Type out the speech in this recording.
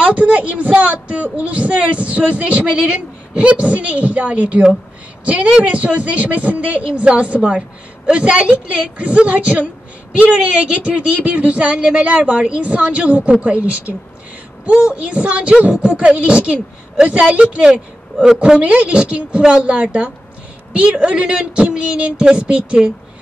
Altına imza attığı uluslararası sözleşmelerin hepsini ihlal ediyor. Cenevre Sözleşmesi'nde imzası var. Özellikle Kızılhaç'ın bir araya getirdiği bir düzenlemeler var insancıl hukuka ilişkin. Bu insancıl hukuka ilişkin özellikle konuya ilişkin kurallarda bir ölünün kimliğinin tespiti,